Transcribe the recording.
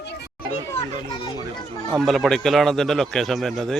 അമ്പലപ്പടിക്കലാണ് ഇതിന്റെ ലൊക്കേഷൻ വരുന്നത്.